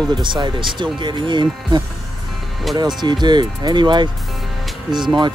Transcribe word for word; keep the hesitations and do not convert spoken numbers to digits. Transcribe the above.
To say they're still getting in. What else do you do? Anyway, this is my